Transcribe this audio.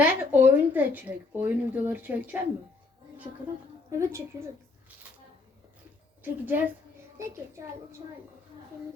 Ben oyun da çek. Oyun videoları çekeceğim mi? Çekerim. Evet, çekiyoruz. Çekeceğiz. Peki, Charlie Charlie.